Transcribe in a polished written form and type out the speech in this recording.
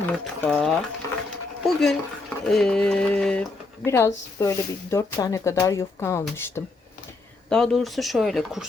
Mutfağı. Bugün biraz böyle bir 4 tane kadar yufka almıştım. Daha doğrusu şöyle kurs.